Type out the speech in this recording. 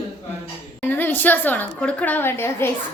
എന്നത് വിശ്വാസമാണ്. കൊടുക്കണോ വേണ്ടയോ ഗൈസ്?